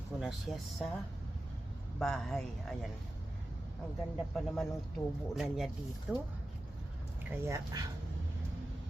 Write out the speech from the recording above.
Ko na siya sa bahay. Ayan. Ang ganda pa naman ng tubo na niya dito. Kaya,